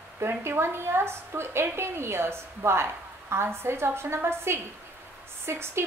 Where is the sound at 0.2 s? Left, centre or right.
Right.